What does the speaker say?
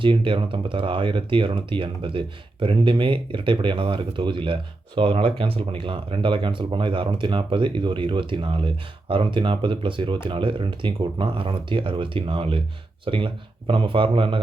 Into 256 1280. இப்போ ரெண்டுமே இரட்டைப்படை எண்ணாக தான் இருக்குது தொகுதியில். ஸோ அதனால் கேன்சல் பண்ணிக்கலாம். ரெண்டால் கேன்சல் பண்ணால் இது 640, இது ஒரு 24. 640 ப்ளஸ் 24 ரெண்டுத்தையும் கூட்டினா 664. சரிங்களா? இப்போ நம்ம ஃபார்முலா என்ன?